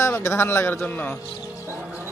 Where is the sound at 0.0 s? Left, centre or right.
Left.